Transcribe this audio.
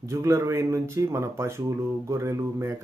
Jugular vein నుంచి మన పశువులు, గొర్రెలు, మేక.